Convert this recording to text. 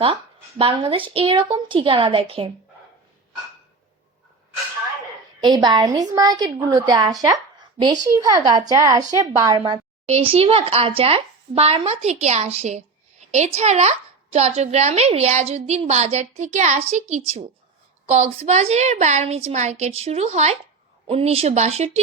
বাংলাদেশ এইরকম ঠিকানা দেখে। এই বার্মিজ মার্কেটগুলোতে আসা বেশিরভাগ আচার আসে বার্মা, বেশিরভাগ আচার বার্মা থেকে আসে। এছাড়া চট্টগ্রামের রিয়াজউদ্দিন বাজার থেকে আসে কিছু। কক্সবাজারের বার্মিজ মার্কেট শুরু হয় 1962।